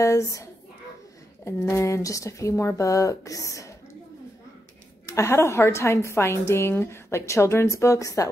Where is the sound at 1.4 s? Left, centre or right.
Left.